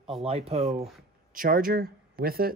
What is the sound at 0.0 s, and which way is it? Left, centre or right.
Speech, right.